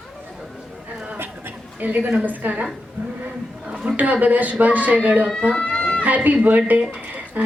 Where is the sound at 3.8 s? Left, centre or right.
Right.